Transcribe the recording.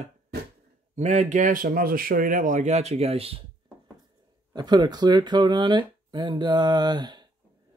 Mad Gash. I might as well show you that while I got you guys. I put a clear coat on it, and